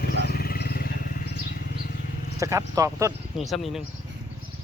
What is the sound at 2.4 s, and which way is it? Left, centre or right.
Speech, centre.